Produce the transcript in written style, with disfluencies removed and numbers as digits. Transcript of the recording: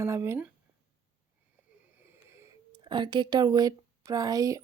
জানাবেন। আর কেকটার ওয়েট প্রায়